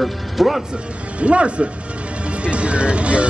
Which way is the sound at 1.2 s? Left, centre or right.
Right.